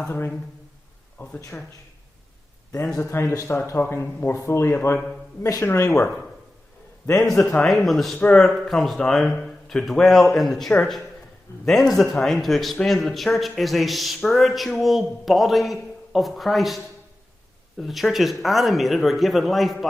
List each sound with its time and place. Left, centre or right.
1.1 s speech: centre
3.0 s speech: left
7.5 s speech: centre
8.2 s speech: centre
8.5 s speech: centre